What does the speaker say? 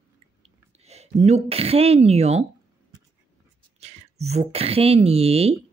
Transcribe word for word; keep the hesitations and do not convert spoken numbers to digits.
Nous craignons, vous craignez.